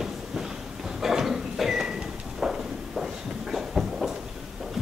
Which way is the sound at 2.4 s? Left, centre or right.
Centre.